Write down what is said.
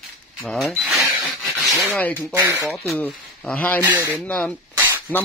Đấy. Mỗi ngày chúng tôi có từ 20 đến 50.